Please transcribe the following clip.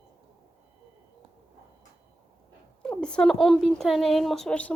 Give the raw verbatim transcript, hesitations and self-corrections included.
Abi sana on bin tane elmas versem.